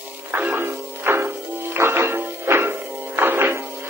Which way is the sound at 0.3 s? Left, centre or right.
Right.